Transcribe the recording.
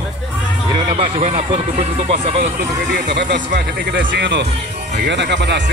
Ele olha abaixo, vai na ponta do protetor, passa a bola, tudo acredita, vai pra faixa, tem que descendo. Aí acaba da.